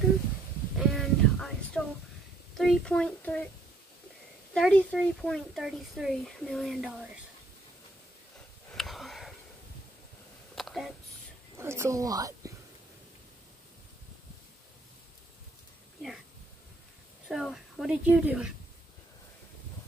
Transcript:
And I stole $33.33 million. That's a lot. Yeah. So, what did you do?